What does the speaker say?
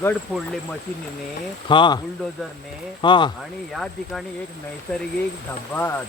दगड फोडले मशीनने, बुलडोजरने. आणि या ठिकाणी एक नैसर्गिक धबा.